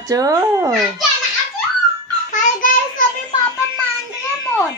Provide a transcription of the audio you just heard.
Hi guys, अभी पापा मांग रहे मोर।